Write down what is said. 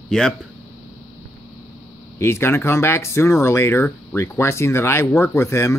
Yep. He's gonna come back sooner or later, requesting that I work with him